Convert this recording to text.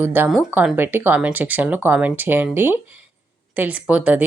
చూద్దాము. కాన్పెట్టి కామెంట్ సెక్షన్లో కామెంట్ చేయండి, తెలిసిపోతుంది.